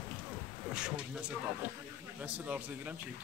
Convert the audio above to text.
Şorməzə dadıb. Mən sizə də arzu edirəm ki,